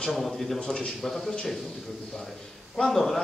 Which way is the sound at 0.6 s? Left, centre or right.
Centre.